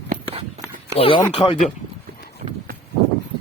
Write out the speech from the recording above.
Ayağım kaydı.